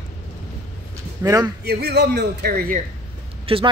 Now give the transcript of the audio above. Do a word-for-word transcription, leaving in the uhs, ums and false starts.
Minimum. Yeah, yeah, we love military here. Just my.